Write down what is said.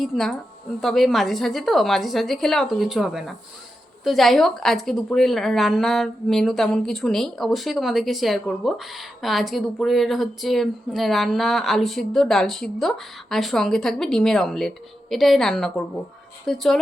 না, তবে মাঝে সাঝে তো, মাঝে সাঝে খেলে অত কিছু হবে না। তো যাই হোক, আজকে দুপুরে রান্নার মেনু তেমন কিছু নেই, অবশ্যই তোমাদেরকে শেয়ার করব। আজকে দুপুরের হচ্ছে রান্না আলু সিদ্ধ, ডাল সিদ্ধ, আর সঙ্গে থাকবে ডিমের অমলেট, এটাই রান্না করব। তো চলো।